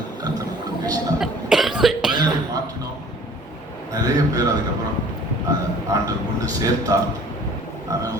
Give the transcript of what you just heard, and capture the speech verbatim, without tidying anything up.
கர்த்தர் கூட பேசினார். பெயரை மாற்றினோம். நிறைய பேர் அதுக்கப்புறம் அஹ், ஆண்டவர் கொண்டு சேர்த்தார். அவன்.